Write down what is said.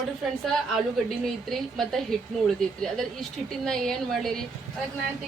ನೋಡ್ರಿ ಫ್ರೆಂಡ್ಸ, ಆಲೂಗಡ್ಡಿನೂ ಐತ್ರಿ ಮತ್ತು ಹಿಟ್ಟನು ಉಳ್ದೈತ್ರಿ. ಅದ್ರ ಇಷ್ಟು ಹಿಟ್ಟಿನ ಏನು ಮಾಡಲಿರಿ? ಅದಕ್ಕೆ ನಾನು.